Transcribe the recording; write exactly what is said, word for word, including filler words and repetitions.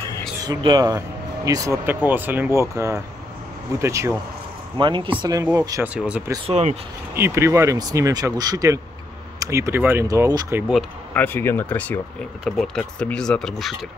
Сюда из вот такого сайлентблока выточил маленький сайлентблок. Сейчас его запрессуем и приварим, снимем сейчас глушитель и приварим два ушка, и будет офигенно красиво. Это будет как стабилизатор глушителя.